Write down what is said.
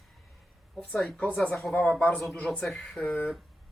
Owca i koza zachowała bardzo dużo cech.